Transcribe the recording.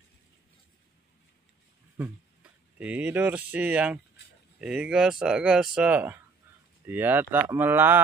Tidur siang, digosok-gosok, dia tak melawan.